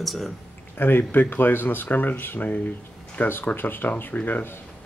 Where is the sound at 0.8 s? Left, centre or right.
Left.